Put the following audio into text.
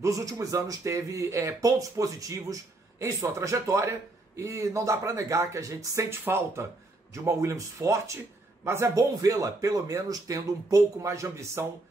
Nos últimos anos teve pontos positivos em sua trajetória e não dá para negar que a gente sente falta de uma Williams forte, mas é bom vê-la, pelo menos tendo um pouco mais de ambição.